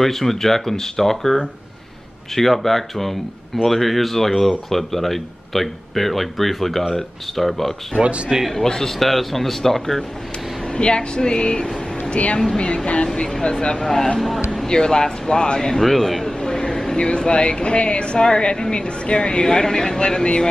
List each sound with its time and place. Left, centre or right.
0.0 s speech: centre
8.0 s a man's voice: right
8.5 s speech: left
9.0 s speech: centre
10.7 s speech: left
13.0 s speech: left
13.8 s speech: centre
15.8 s speech: centre
16.3 s speech: left
19.4 s speech: left